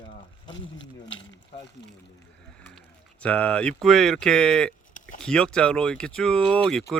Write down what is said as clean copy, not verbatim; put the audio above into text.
30년, 40년 정도 된. 자, 입구에 이렇게 기역자로 이렇게 쭉 입구를.